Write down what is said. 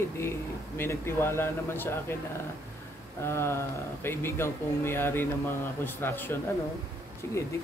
Di, may nagtiwala naman sa akin na kaibigan kong may-ari ng mga construction, ano, sige, di.